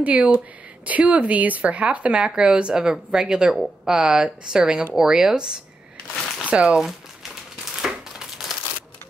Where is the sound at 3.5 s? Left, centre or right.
Centre.